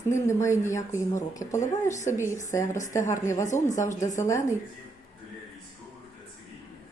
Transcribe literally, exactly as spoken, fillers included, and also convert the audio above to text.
З ним немає ніякої мороки. Поливаєш собі і все. Росте гарний вазон, завжди зелений.